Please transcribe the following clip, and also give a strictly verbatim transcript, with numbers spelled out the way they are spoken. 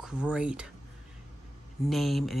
Great name and